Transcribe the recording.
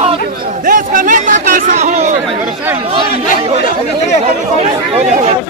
देश का नेता कैसा हो?